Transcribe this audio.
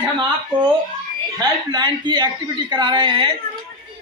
हम आपको हेल्पलाइन की एक्टिविटी करा रहे हैं।